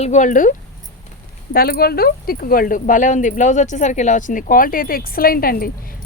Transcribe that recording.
Gold, dull gold, tick gold భలే ఉంది. Blouse వచ్చేసరికి ఇలా వచ్చింది. క్వాలిటీ అయితే ఎక్సలెంట్ అండి.